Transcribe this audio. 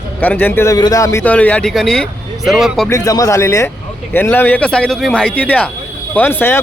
कारण जनतेचा विरोध आहे. आम्ही तर या ठिकाणी सर्व पब्लिक जमा झालेले आहे. यांना एकच सांगितलं, तुम्ही माहिती द्या, पण सह्या.